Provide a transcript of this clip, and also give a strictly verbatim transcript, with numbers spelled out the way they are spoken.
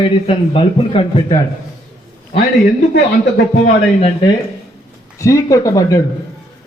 Edison బల్బును కనిపెట్టాడు. ఆయన ఎందుకు అంత గొప్పవాడైందంటే చీకొట్టబడ్డాడు.